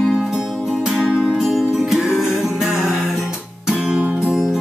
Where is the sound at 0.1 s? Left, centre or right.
Centre.